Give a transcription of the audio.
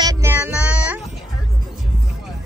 Nana.